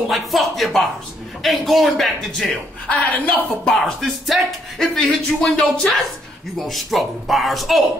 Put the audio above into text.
Like fuck your bars. Ain't going back to jail. I had enough of bars. This tech, if it hit you in your chest, you gonna struggle, bars. Oh.